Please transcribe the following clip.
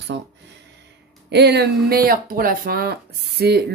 Et le meilleur pour la fin, c'est